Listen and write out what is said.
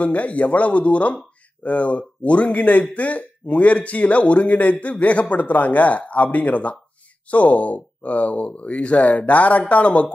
இவங்க எவ்வளவு தூரம் ஒருங்கிணைத்து முயற்சியில ஒருங்கிணைத்து வேகப்படுத்துறாங்க அப்படிங்கிறது தான். ஸோ is டைரக்டா நம்ம.